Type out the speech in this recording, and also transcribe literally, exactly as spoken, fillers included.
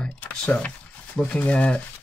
So looking at